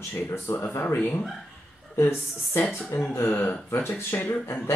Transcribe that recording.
Shader. So a varying is set in the vertex shader, and